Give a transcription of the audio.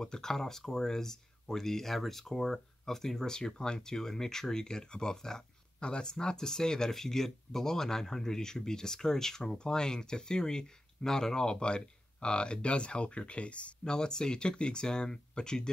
What the cutoff score is or the average score of the university you're applying to, and make sure you get above that. Now, that's not to say that if you get below a 900, you should be discouraged from applying to theory. Not at all, but it does help your case. Now, let's say you took the exam, but you